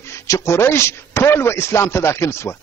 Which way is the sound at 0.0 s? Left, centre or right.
Left.